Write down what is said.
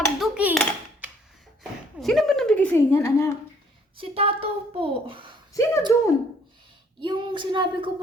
Hotdog eh. Sino ba nabigay sa'yo niyan, anak? Si Tato po. Sino doon? Yung sinabi ko po.